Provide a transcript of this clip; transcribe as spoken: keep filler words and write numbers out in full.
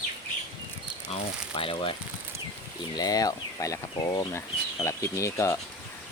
เอาไปแล้วเว้ย อิ่มแล้วไปแล้วครับผมนะสำหรับคลิปนี้ก็